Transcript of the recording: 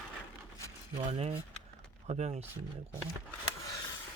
요 안에 화병이 있습니다. 이거.